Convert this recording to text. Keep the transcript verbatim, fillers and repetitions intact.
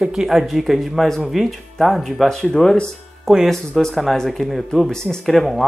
Aqui a dica de mais um vídeo, tá? De bastidores. Conheça os dois canais aqui no YouTube, se inscrevam lá.